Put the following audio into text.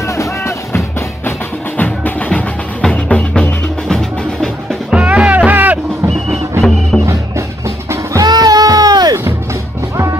Freiheit!